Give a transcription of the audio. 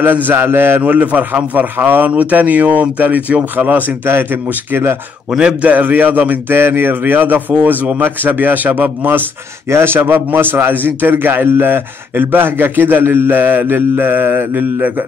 زعلان واللي فرحان فرحان، وتاني يوم تالت يوم خلاص انتهت المشكلة ونبدأ الرياضة من تاني. الرياضة فوز ومكسب يا شباب مصر، يا شباب مصر عايزين ترجع البهجة كده.